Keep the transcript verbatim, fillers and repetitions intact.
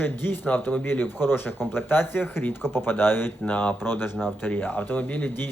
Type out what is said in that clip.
Дійсно, автомобілі в хороших комплектаціях рідко попадають на продаж на авторія. Автомобілі дійсно.